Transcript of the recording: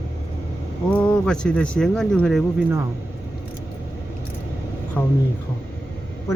โอ้ ก็สิได้เสียเงินอยู่หื้อใดบุพี่น้อง เข้านี่เขา